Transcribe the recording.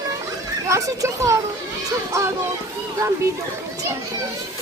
Yarası çok ağır, çok ağır olduğundan bir doktor çağırmış.